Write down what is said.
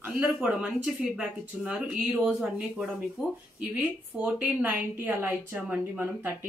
అందరూ కూడా మంచి ఫీడ్బ్యాక్ ఇచ్చున్నారు. ఈ రోజు అన్ని కూడా మీకు ఇవి 1490 అలా ఇచ్చామండి మనం.